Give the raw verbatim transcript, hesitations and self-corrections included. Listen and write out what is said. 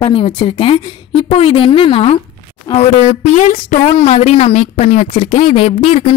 பண்ணி வச்சுருக்கேன். இப்போ இது என்னன்னா ஒரு பியல் ஸ்டோன் மாதிரி நான் மேக் பண்ணி வச்சுருக்கேன். இது எப்படி இருக்குன்னு